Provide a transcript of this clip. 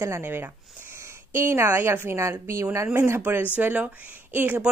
En la nevera. Y nada, y al final vi una almendra por el suelo y dije, pues